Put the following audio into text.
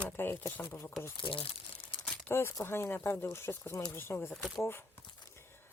Naklejek też tam powykorzystuję. To jest, kochani, naprawdę już wszystko z moich wrześniowych zakupów.